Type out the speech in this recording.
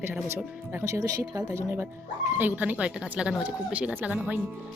সারা বছর। এখন সেহেতু শীতকাল, তাই জন্য এবার এই উঠানে কয়েকটা গাছ লাগানো হয়েছে, খুব বেশি গাছ লাগানো হয়নি।